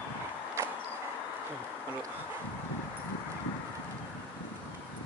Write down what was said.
Hallo.